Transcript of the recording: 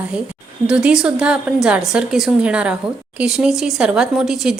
आहे. दुधीसुद्धा आपण जाडसर किसून घेणार आहोत. किसणीची सर्वात मोठी छिद्र.